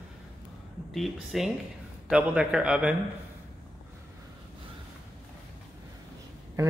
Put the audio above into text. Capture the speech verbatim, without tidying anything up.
Deep sink, double-decker oven, and